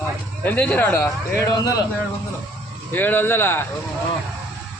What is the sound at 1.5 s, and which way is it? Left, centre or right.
Speech, left.